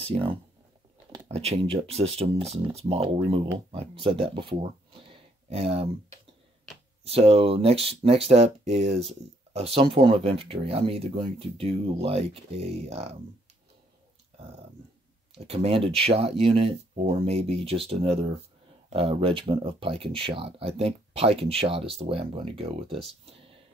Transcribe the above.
You know, I change up systems and it's model removal. I've said that before. So next up is some form of infantry. I'm either going to do like a commanded shot unit or maybe just another regiment of pike and shot. I think pike and shot is the way I'm going to go with this.